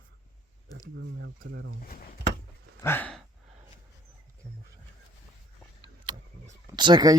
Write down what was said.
Jakbym miał tyle rąk. Jak ja muszę. Czekaj.